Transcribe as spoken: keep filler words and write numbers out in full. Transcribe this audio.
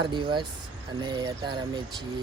દિવસ અને અત્યારે અમે છીએ.